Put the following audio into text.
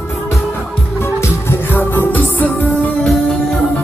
기대하고 있어.